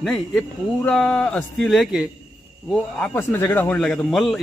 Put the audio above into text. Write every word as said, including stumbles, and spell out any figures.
नहीं, ये पूरा अस्थि लेके वो आपस में झगड़ा होने लगा। तो मल।